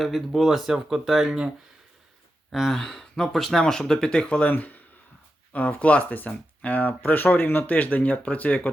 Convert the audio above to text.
Відбулася в котельні. Ну, почнемо, щоб до 5 хвилин вкластися. Пройшов рівно тиждень, як працює.